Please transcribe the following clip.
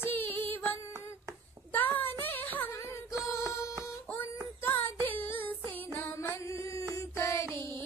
जीवन दान हमको, उनका दिल से नमन करें।